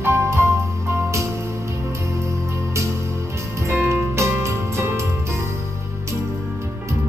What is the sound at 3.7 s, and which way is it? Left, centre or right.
Music, right.